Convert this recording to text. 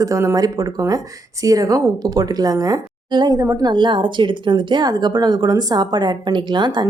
தகுந்த மாதிரி போட்டுக்கோங்க. சீரகம், உப்பு போட்டுக்கலாங்க. நல்லா இதை மட்டும் நல்லா அரைச்சி எடுத்துகிட்டு வந்துட்டு அதுக்கப்புறம் அது கூட வந்து சாப்பாடு ஆட் பண்ணிக்கலாம். தண்ணி.